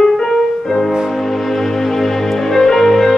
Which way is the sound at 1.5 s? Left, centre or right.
Centre.